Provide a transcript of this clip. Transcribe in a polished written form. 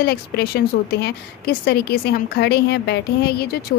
expressions होते हैं, किस तरीके से हम खड़े हैं, बैठे हैं, ये जो